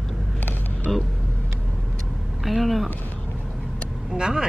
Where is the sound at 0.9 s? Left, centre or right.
Centre.